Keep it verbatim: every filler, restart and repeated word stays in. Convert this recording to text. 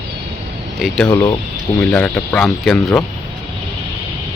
এইটা হলো কুমিল্লার একটা প্রাণকেন্দ্র।